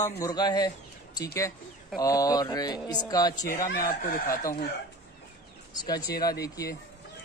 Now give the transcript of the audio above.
मुर्गा है, ठीक है, और इसका चेहरा मैं आपको दिखाता हूँ। इसका चेहरा देखिए।